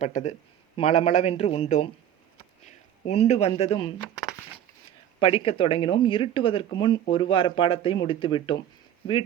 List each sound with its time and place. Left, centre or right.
0.0 s speech: left
4.9 s speech: left